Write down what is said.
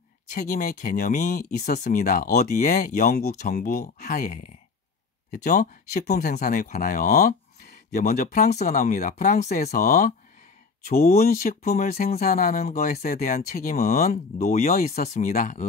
책임의 개념이 있었습니다. 어디에? 영국 정부 하에. 됐죠? 식품 생산에 관하여. 이제 먼저 프랑스가 나옵니다. 프랑스에서 좋은 식품을 생산하는 것에 대한 책임은 놓여 있었습니다.